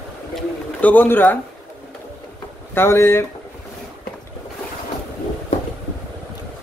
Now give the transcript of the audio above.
তো বন্ধুরা, তাহলে।